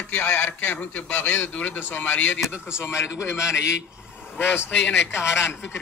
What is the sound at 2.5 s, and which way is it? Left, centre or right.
A man's voice, left.